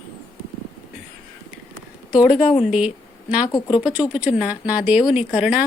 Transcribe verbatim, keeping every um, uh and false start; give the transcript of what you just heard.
తోడుగా ఉండి నాకు కృప చూపుచున్న నా దేవుని కరుణా.